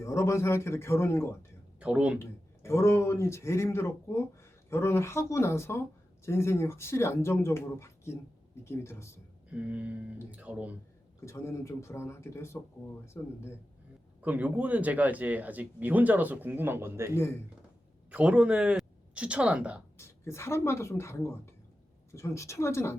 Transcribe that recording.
여러 번 생각해도 결혼인 것 같아요. 결혼. 네. 결혼이 제일 힘들었고 결혼을 하고 나서 제 인생이 확실히 안정적으로 바뀐 느낌이 들었어요. 네. 결혼. 그 전에는 좀 불안하기도 했었고 했었는데. 그럼 요거는 제가 이제 아직 미혼자로서 궁금한 건데 결혼을 추천한다. 그 사람마다 좀 다른 것 같아요. 저는 추천하진.